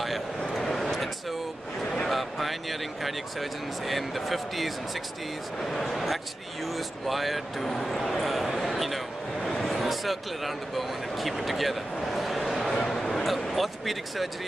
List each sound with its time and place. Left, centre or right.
0.4 s vehicle: centre
0.7 s vehicle: centre
2.0 s a man's voice: centre
12.8 s a sound: centre